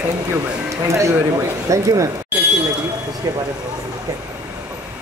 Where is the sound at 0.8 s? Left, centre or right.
Right.